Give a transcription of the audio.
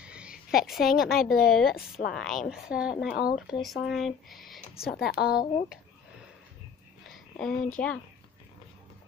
Fixing my blue slime. So my old blue slime, it's not that old. And yeah.